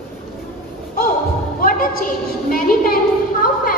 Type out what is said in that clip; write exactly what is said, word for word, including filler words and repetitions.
Oh, what a change! Many times how.